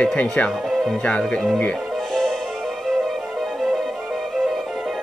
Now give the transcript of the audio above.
可以看一下哈，听一下这个音乐。